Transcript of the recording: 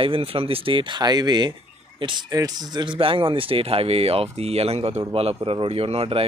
In from the state highway. It's bang on the state highway of the Yelahanka Doddaballapura road. You're not driving.